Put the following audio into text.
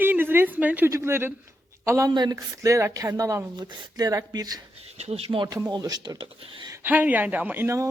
Bildiğiniz resmen çocukların alanlarını kısıtlayarak, kendi alanlarını kısıtlayarak bir çalışma ortamı oluşturduk. Her yerde ama inanılmaz.